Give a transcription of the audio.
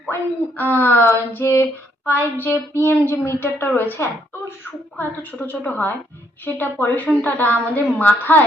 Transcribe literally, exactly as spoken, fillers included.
Point যে five যে PM যে মিটারটা রয়েছে, এত সূক্ষ্ম, এত ছোটো ছোটো হয়, সেটা পলিউশনটা আমাদের মাথায়।